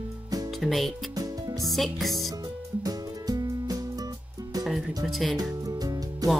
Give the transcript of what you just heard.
to make 6. So if we put in 1,